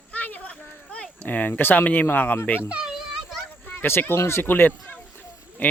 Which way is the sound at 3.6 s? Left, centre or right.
Left.